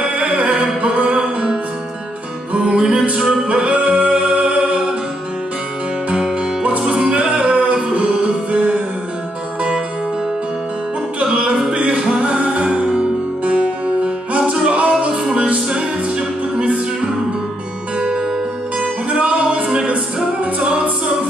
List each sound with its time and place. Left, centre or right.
0.4 s music: right
2.5 s music: right
6.9 s music: right
11.3 s music: right
12.6 s music: right
14.0 s music: right
15.7 s music: right
19.0 s music: right